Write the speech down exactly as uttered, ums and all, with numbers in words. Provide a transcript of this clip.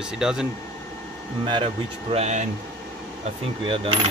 It doesn't matter which brand. I think we are done.